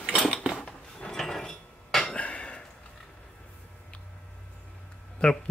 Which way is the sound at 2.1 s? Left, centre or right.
Left.